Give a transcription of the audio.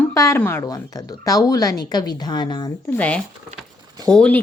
Compare ಮಾಡುವಂಥದ್ದು. ತೌಲನಿಕ ವಿಧಾನ ಅಂತಂದರೆ ಹೋಲಿಕೆ.